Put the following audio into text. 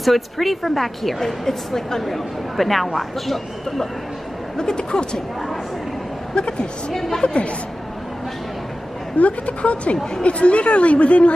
So it's pretty from back here. It's like unreal. But now watch. But look, but look. Look at the quilting. Look at this. Look at this. Look at the quilting. It's literally within